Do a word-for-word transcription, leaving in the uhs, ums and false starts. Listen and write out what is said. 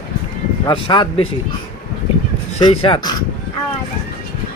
আর স্বাদ বেশি, সেই স্বাদ।